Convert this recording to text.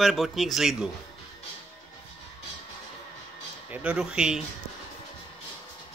Botník z Lidlu. Jednoduchý.